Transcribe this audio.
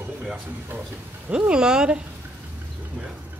Ih, mare.